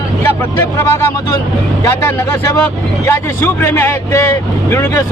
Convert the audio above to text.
या प्रत्येक प्रभागामधून ज्या त्या नगरसेवक या जे शिवप्रेमी आहेत ते मिरवणुकीत.